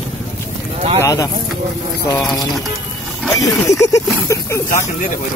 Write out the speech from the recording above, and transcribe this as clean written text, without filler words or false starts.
Dada. So.